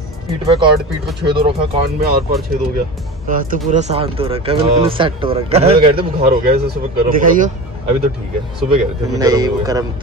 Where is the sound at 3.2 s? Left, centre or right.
Right.